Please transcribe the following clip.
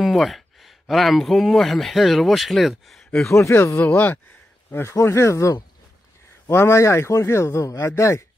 موح، راه عمكم موح محتاج البوشكليط يكون فيه الضوء، يكون فيه الضوء، وما يكون فيه الضوء عداك.